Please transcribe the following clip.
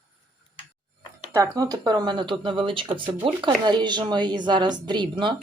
Так, ну тепер у мене тут невеличка цибулька, наріжемо її зараз дрібно.